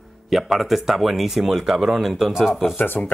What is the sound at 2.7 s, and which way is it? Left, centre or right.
Speech, left.